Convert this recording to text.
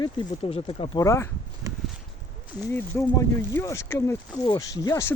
Бо то вже така пора. І думаю, йошкане кош, я ще.